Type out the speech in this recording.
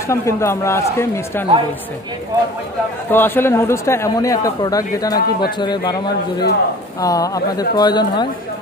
আসলাম কিন্তু আমরা আজকে মিস্টার নুডলসে। তো আসলে নুডলসটা এমনই একটা প্রোডাক্ট যেটা নাকি বছরে 12 মাস জুড়েই আপনাদের প্রয়োজন হয়।